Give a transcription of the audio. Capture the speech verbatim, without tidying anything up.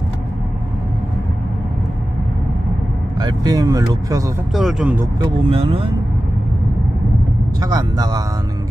알피엠을 높여서 속도를 좀 높여보면은 차가 안 나가는.